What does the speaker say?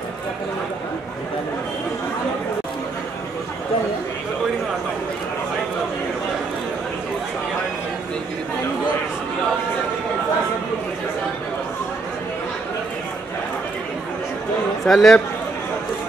Sir left.